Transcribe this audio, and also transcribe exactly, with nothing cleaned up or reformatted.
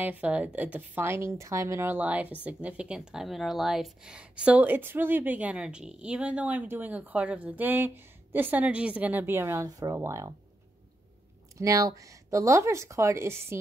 A, a defining time in our life, a significant time in our life. So it's really big energy. Even though I'm doing a card of the day, this energy is gonna be around for a while. Now, the Lover's card is seen